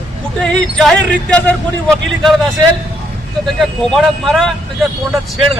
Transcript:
कुठेही जाहीररित्या जर कोणी वकिली करत असेल तर त्याच्या थोबाडात मारा, त्याच्या तोंडात शेण.